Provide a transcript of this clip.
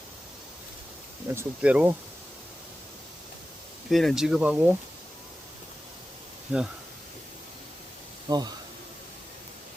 약속대로 피해는 지급하고, 자.